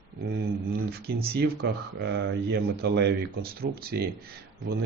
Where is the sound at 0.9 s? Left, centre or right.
Right.